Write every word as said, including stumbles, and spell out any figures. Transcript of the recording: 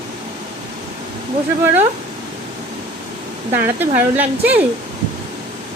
বসে পড়ো। দাঁড়াতে ভালো লাগছে?